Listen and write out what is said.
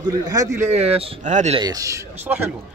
هذه لإيش؟ هذه لإيش؟ اشرح لهم.